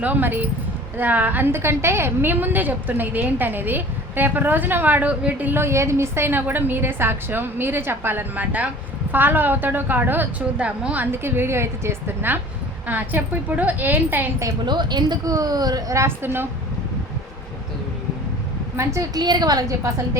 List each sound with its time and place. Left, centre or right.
0.0 s a woman's voice: right
14.6 s speech: right
16.0 s a woman's voice: right
18.8 s a woman's voice: right
19.1 s speech: right